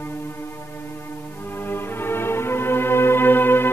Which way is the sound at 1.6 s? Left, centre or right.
Left.